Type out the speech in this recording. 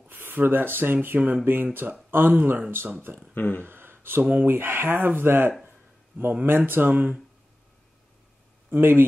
for that same human being to unlearn something. So when we have that momentum, maybe.